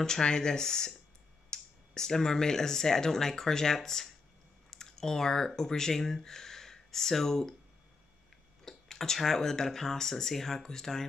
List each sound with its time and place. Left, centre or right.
0.0 s speech: centre
4.6 s a sound: centre
5.6 s speech: centre
8.6 s speech: centre